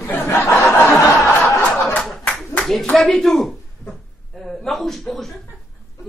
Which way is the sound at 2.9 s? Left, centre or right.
Centre.